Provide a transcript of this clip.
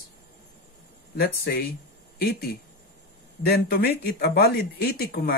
Let's say 80. Then to make it a valid 80 command,